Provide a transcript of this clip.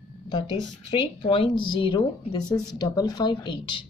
That is 3.0, this is 558.